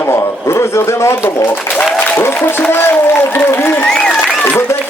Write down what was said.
Друзі, один одному. Розпочинаємо велопробіг за декілька.